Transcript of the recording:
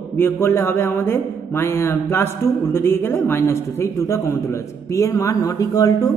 বিয়োগ করলে হবে আমাদের +2, উল্টো দিকে গেলে -2, সেই টুটা কমন তোলা আছে। পি এর মান not equal to.